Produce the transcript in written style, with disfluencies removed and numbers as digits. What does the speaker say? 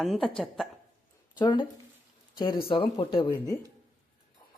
అంత చెత్త చూడండి, చేరి సగం పొట్టే పోయింది.